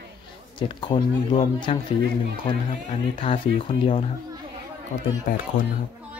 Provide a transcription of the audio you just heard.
7 คนรวมช่างสีอีก1คนนะครับ อันนี้ทาสีคนเดียวนะครับ ก็เป็น8คนนะครับ